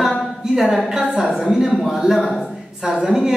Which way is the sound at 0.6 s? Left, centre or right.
Centre.